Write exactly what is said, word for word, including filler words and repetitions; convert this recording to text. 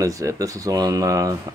Is it? This is on uh,